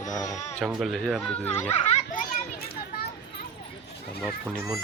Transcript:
આ જંગલ છે આ બધું અહીંયા. આ બાપુની.